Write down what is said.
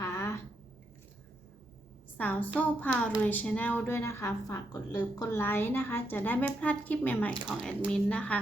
สาวโซ่พารวย Channel ด้วยนะคะ ฝากกด love กดไลค์นะคะ จะได้ไม่พลาดคลิปใหม่ๆของแอดมินนะคะ